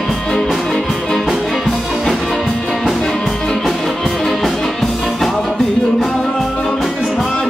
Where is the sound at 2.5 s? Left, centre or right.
Centre.